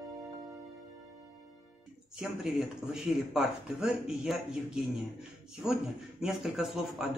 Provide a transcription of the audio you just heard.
Всем привет! В эфире Парф ТВ и я, Евгения. Сегодня несколько слов о